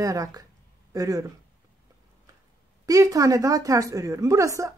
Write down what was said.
Örüyorum. Bir tane daha ters örüyorum. Burası.